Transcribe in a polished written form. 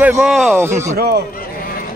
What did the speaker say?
Meu irmão.